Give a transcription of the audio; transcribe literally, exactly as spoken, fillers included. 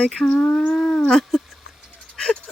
ค่ะ